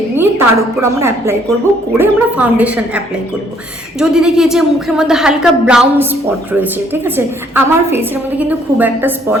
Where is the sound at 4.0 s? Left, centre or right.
Centre.